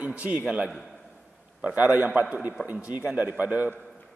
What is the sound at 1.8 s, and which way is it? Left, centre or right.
A man's voice, right.